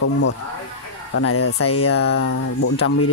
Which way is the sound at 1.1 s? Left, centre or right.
Left.